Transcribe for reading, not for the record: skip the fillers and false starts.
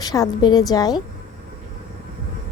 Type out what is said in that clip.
স্বাদ বেড়ে যায়।